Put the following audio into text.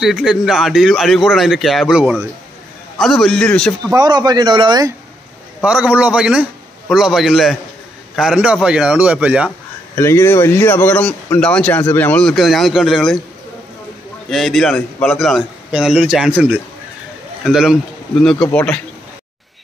Street ലൈറ്റിന്റെ അടിയിൽ കൂടെയാണ് അതിന്റെ കേബിൾ പോണത്. അത് വലിയൊരു വിഷയം. Power of ആക്കിയിട്ടുണ്ടാവില്ല? Away പവറൊക്കെ full of ആക്കിന്, full of ആക്കിനല്ലേ? Current of ആക്കിയാണ്, അതുകൊണ്ട് കുഴപ്പമില്ല. അല്ലെങ്കിൽ വലിയൊരു അപകടം ഉണ്ടാവാൻ ചാൻസ്. ഇപ്പം നമ്മൾ നിൽക്കുന്നത്, ഞാൻ നിൽക്കണ്ടില്ല, ഞങ്ങൾ ഇതിലാണ്, വെള്ളത്തിലാണ്. ഇപ്പം നല്ലൊരു ചാൻസ് ഉണ്ട്. എന്തായാലും ഇതൊന്നൊക്കെ പോട്ടെ.